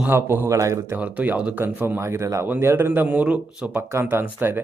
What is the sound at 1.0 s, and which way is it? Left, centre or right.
Speech, centre.